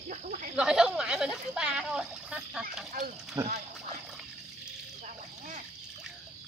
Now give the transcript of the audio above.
Gọi ông ngoại mà nó cứ ba thôi. Ừ, rồi ông ngoại. Ông ngoại nha.